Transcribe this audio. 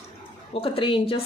ఒక 3 ఇంచెస్.